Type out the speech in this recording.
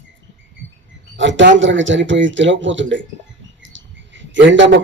అర్ధాంతరంగా చనిపోయి తెలియకపోతుండే. ఎండమ్మ.